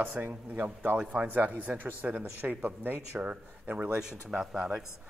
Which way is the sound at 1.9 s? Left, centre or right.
Right.